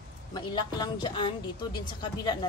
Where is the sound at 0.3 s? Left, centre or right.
Centre.